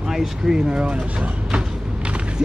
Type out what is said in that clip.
Ice cream around us.